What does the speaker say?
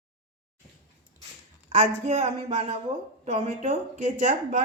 আজকে আমি বানাবো টমেটো কেচাপ বা।